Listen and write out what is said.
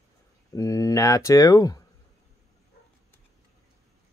Natu.